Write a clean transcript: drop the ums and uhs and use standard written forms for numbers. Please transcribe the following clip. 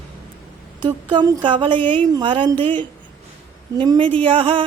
துக்கம் கவலையை மறந்து நிம்மதியாக.